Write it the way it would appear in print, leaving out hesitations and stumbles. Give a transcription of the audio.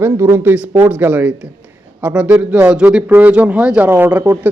দুরন্ত স্পোর্টস গ্যালারিতে। আপনাদের যদি প্রয়োজন হয়, যারা অর্ডার করতে।